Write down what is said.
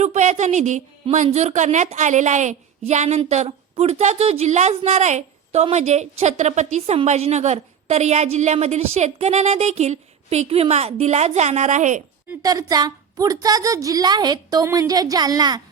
रुपयाचा निधी मंजूर करण्यात आलेला आहे. यानंतर पुढचा जो जिल्हा असणार आहे तो म्हणजे छत्रपती संभाजीनगर. तर या जिल्ह्यामधील शेतकऱ्यांना देखील पीक विमा दिला जाणार आहे. नंतरचा पुढचा जो जिल्हा आहे तो म्हणजे जालना.